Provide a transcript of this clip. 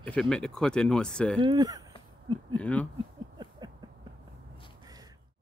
If it make the cut, you know, say, you know.